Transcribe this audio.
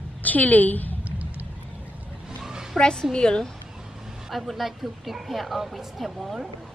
Chili, fresh meal. I would like to prepare all vegetable.